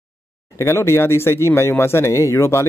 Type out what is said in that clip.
တကယ်လို့ဒီရာသီဆိတ်ကြီးမန်ယူမှာဆက်နေရင်ယူရိုပါလိ